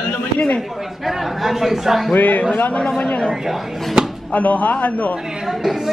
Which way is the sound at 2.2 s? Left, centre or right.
Left.